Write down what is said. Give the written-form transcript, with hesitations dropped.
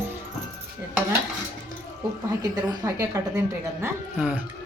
ಈ ಥರ ಉಪ್ಪು ಹಾಕಿದ್ರೆ ಉಪ್ಪು ಹಾಕಿ ಕಟ್ಟದೇನ್ರಿ ಈಗ ಅದನ್ನ. ಹಾಂ.